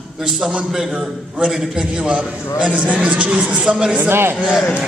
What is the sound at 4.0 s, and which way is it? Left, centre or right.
Speech, right.